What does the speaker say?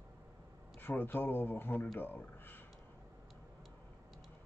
For a total of $100.